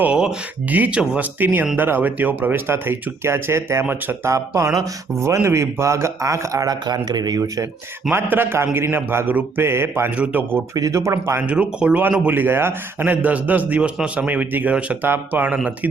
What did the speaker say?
ગીચ વસ્તીની અંદર હવે તેઓ પ્રવેશતા થઈ ચૂક્યા છે. તેમ છતાં પણ વન વિભાગ આંખ આડા કાન કરી રહ્યું છે. માત્ર કામગીરીના ભાગરૂપે પાંજરું તો ગોઠવી દીધું, પણ પાંજરું ખોલવાનું ભૂલી ગયા અને 10-10 દિવસનો સમય વીતી ગયો છતાં પણ નથી.